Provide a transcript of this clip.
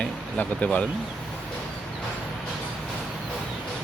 লাগাতে পারেন।